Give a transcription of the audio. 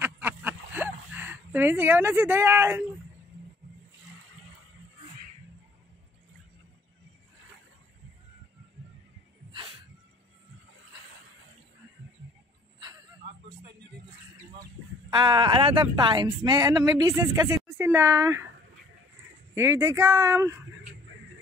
Sumisigaw na si Dayan. First time nyo dito sa Cebu, ma'am? A lot of times. May business kasi sila. Here they come.